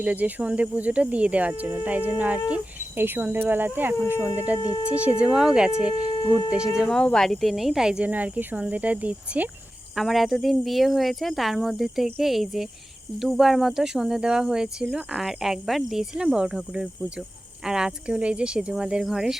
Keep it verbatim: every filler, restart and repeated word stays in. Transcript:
যে সন্ধে পুজোটা দিয়ে দেওয়ার জন্য, তাই জন্য আর কি এই সন্ধেবেলাতে এখন সন্ধেটা দিচ্ছি। সেজমাও গেছে ঘুরতে, সেজমাও বাড়িতে নেই, তাই জন্য আর কি সন্ধেটা দিচ্ছি। আমার এতদিন বিয়ে হয়েছে, তার মধ্যে থেকে এই যে দুবার মতো সন্ধে দেওয়া হয়েছিল, আর একবার দিয়েছিলাম বড় ঠাকুরের পুজো। আর আজকে হলো এই যে সেজমাদের ঘরে।